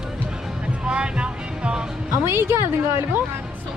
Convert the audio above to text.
Ama iyi geldin galiba.